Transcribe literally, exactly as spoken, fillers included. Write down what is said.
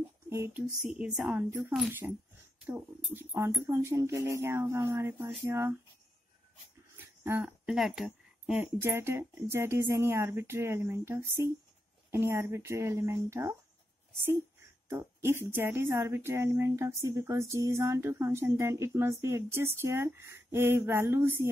A to C is onto function. तो on to function के लिए क्या होगा हमारे पास यहाँ, let z z is any arbitrary element of C, any arbitrary element of C. So if z is arbitrary element of C, because g is onto function, then it must be exist here a values.